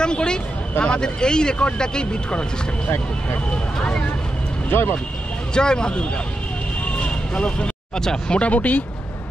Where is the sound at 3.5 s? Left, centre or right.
Left.